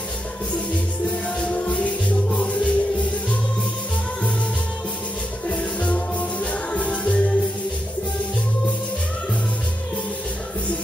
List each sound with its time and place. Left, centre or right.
1.4 s music: left
5.5 s music: left